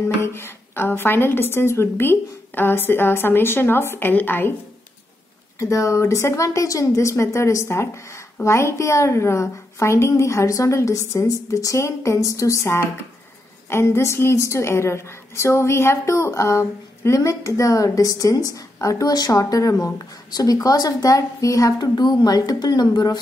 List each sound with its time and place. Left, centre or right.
0.2 s a woman's voice: left
5.6 s a woman's voice: left